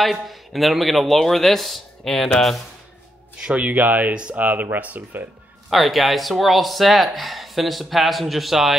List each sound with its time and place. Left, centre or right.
0.0 s speech: centre
3.4 s speech: centre
4.1 s speech: centre
4.5 s speech: right
5.7 s speech: centre